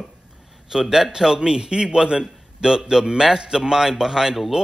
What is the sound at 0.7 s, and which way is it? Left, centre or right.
A man's voice, centre.